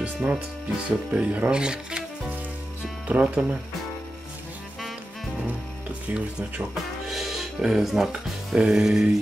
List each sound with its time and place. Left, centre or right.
0.0 s speech: centre
3.1 s speech: centre
6.0 s speech: centre
7.1 s speech: centre